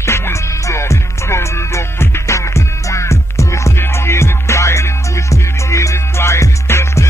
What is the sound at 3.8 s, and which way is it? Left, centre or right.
Music, left.